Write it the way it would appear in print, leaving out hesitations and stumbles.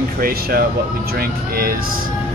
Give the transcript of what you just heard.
In Croatia, what we drink is